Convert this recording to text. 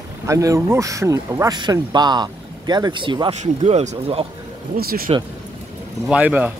Eine Russian Bar, Galaxy, Russian Girls, also auch russische Weiber.